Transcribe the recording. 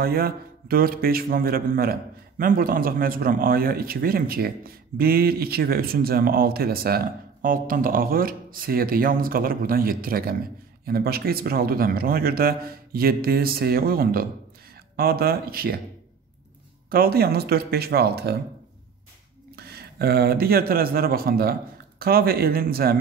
A-ya 4, 5 filan verə bilmərəm. Mən burada ancaq məcburam A-ya 2 verim ki, 1, 2 və 3-ün cəmi 6 eləsə, 6-dan da ağır, C-yə də yalnız qalır buradan 7 rəqəmi. Yəni başqa heç bir halda ödənmir. Ona görə də 7 C-yə uyğundur. A da 2-yə. Qaldı yalnız 4, 5 və 6. Digər tərəzilərə baxanda K və L-in cəmi.